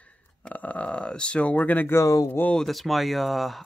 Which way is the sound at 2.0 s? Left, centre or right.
Left.